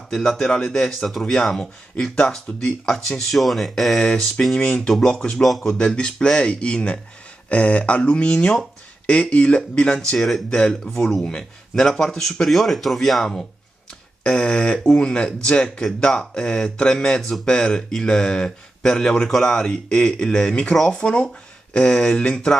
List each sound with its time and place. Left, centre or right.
0.1 s a man's voice: centre
5.4 s speech: centre
5.9 s speech: centre
10.1 s speech: centre
10.5 s a man's voice: centre
14.2 s a man's voice: centre
21.0 s a man's voice: left